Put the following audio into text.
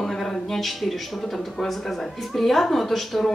Наверное, дня 4, чтобы там такое заказать. Из приятного то, что